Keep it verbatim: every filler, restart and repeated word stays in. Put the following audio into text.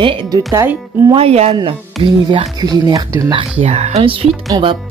Mais de taille moyenne. L'univers culinaire de Maria. Ensuite, on va